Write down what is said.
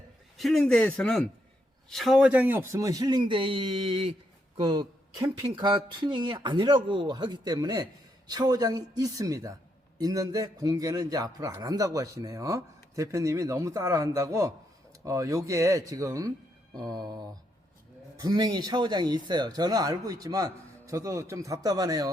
힐링데이에서는 샤워장이 없으면 힐링데이 그 캠핑카 튜닝이 아니라고 하기 때문에 샤워장이 있습니다. 있는데 공개는 이제 앞으로 안 한다고 하시네요. 대표님이 너무 따라 한다고. 요게 지금 분명히 샤워장이 있어요. 저는 알고 있지만 저도 좀 답답하네요.